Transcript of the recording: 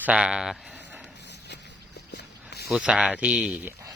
พุทราที่